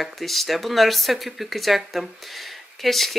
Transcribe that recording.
İşte. Bunları söküp yıkacaktım. Keşke.